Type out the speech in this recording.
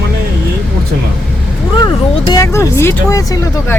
মানে ইয়েই পড়ছে না, পুরো রোদে একদম হিট হয়েছিল তো গাড়ি।